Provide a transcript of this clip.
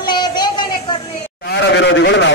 ಬೇಗನೆ ಕೊರ್ಲಿ. ಯಾರ ವಿರೋಧಿಗಳು ನಾವು.